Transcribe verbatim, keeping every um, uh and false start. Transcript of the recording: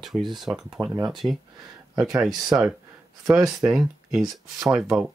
Tweezers so I can point them out to you. Okay, so first thing is five volt.